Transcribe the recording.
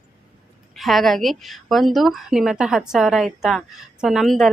ಹಾಗಾಗಿ ಒಂದು ನಿಮ್ಮ ಹತ್ರ 10,000 ಇತ್ತಾ, ಸೊ ನಮ್ದು.